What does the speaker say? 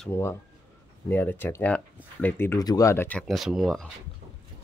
Semua. Ini ada catnya, lagi tidur juga ada catnya semua.